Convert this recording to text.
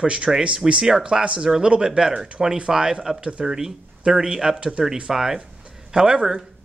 Push trace, we see our classes are a little bit better, 25 up to 30, 30 up to 35. However,